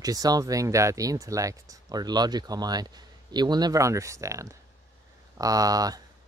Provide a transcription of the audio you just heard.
Which is something that the intellect or the logical mind, it will never understand.